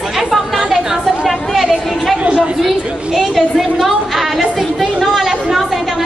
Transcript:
C'est important d'être en solidarité avec les Grecs aujourd'hui et de dire non à l'austérité, non à la finance internationale.